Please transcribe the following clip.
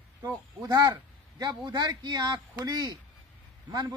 तो उधर जब उधर की आंख खुली, मन।